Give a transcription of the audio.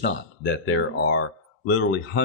Not that there are literally